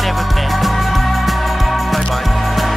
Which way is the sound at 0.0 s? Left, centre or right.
Centre.